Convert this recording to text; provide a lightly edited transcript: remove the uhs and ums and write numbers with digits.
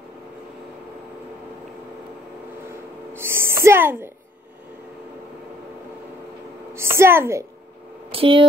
7, 7, 2.